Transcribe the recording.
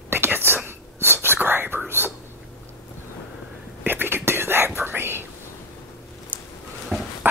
To get some subscribers. If you could do that for me.